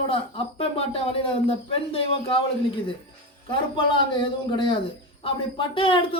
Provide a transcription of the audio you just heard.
அப்பன் பாட்டை வழியில் இருந்த பெண் தெய்வம் காவலுக்கு நிற்கிது. கருப்பெல்லாம் அங்கே எதுவும் கிடையாது. அப்படி பட்டையை எடுத்து.